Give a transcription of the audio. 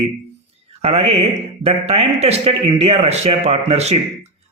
అలాగే the time tested India Russia partnership.